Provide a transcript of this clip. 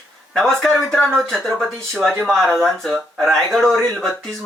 नमस्कार मित्रांनो, छत्रपती शिवाजी महाराजांचं रायगडवरील 32.